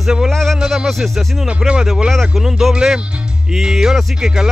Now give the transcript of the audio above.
De volada, nada más haciendo una prueba de volada con un doble. Y ahora sí que.